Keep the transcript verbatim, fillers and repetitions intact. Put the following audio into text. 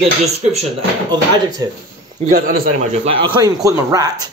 The description of the adjective. You guys understand my drift? Like, I can't even call them a rat.